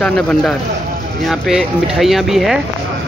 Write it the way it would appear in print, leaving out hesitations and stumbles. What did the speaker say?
भंडार, यहाँ पे मिठाइयाँ भी है।